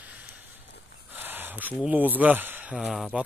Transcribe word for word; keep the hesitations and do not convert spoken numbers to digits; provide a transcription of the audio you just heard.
Ушул уулубузга.